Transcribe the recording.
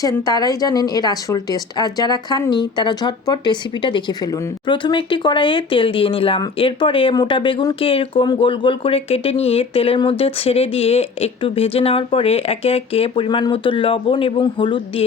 তারাই জানেন এর আসল টেস্ট, আর যারা খাননি তারা ঝটপট রেসিপিটা দেখে ফেলুন। প্রথমে একটি কড়াইয়ে তেল দিয়ে নিলাম। এরপরে মোটা বেগুনকে এরকম গোল গোল করে কেটে নিয়ে তেলের মধ্যে ছেড়ে দিয়ে একটু ভেজে নেওয়ার পরে একে একে পরিমাণ মতো লবণ এবং হলুদ দিয়ে।